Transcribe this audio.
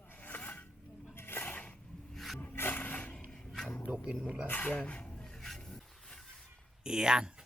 Sandukin mo lahat yan. Iyan.